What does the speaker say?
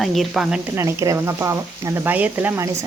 வாங்கியிருப்பாங்கன்ட்டு நினைக்கிறவங்க பாவம். அந்த பயத்தில் மனுஷன்.